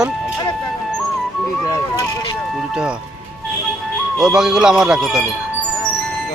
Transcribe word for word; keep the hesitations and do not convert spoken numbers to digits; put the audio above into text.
কুড়ি টাকা। ও বাকিগুলো আমার রাখো তাহলে।